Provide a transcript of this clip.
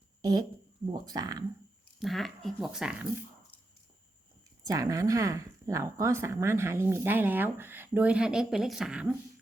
X บวก3นะคะ x บวก3จากนั้นค่ะ เราก็สามารถหาลิมิตได้แล้ว โดยแทน x เป็นเลข3